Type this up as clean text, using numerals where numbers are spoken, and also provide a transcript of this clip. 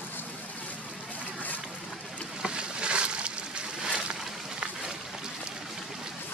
(no speech)